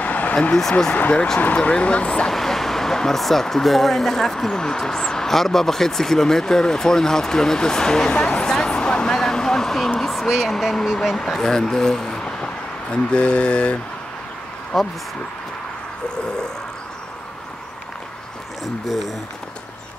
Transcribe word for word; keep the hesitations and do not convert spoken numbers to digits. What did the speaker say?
And this was the direction of the railway? Marsac, yeah. Marsac, to the Four and a half kilometers. ארבע וחצי קילומטר, four and a half kilometers. And that's, that's what Madame Hall came this way and then we went back. And uh, and uh, Obviously. And uh,